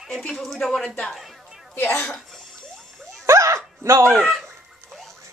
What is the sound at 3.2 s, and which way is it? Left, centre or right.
Dog, right.